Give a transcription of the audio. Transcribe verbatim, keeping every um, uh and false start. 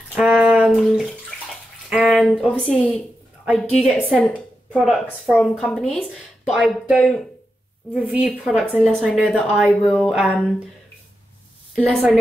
Um, and obviously I do get sent products from companies, but I don't review products unless I know that I will, um, unless I know.